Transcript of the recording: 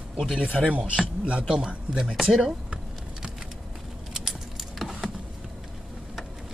Utilizaremos la toma de mechero.